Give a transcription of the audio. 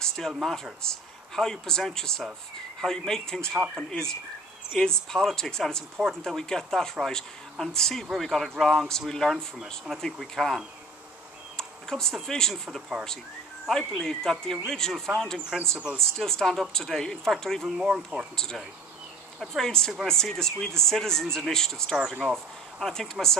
Still matters. How you present yourself, how you make things happen is politics, and it's important that we get that right and see where we got it wrong so we learn from it, and I think we can. When it comes to the vision for the party, I believe that the original founding principles still stand up today. In fact, they're even more important today. I'm very interested when I see this We the Citizens initiative starting off, and I think to myself,